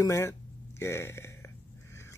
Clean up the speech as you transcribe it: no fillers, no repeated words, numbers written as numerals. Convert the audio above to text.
Man. Yeah.